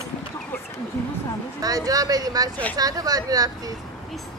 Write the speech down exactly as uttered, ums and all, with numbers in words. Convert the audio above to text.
انجام بدیم بچه ها. چند تا باید می‌رفتید؟